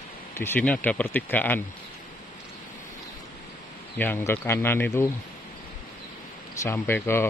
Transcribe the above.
Di sini ada pertigaan. Yang ke kanan itu sampai ke